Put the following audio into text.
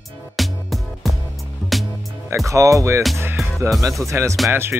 That call with the Mental Tennis Mastery